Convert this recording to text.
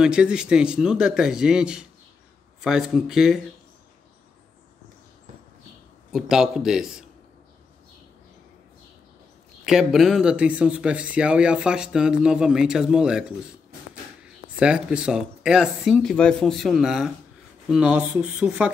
Existente no detergente faz com que o talco desça, quebrando a tensão superficial e afastando novamente as moléculas. Certo, pessoal? É assim que vai funcionar o nosso surfactante.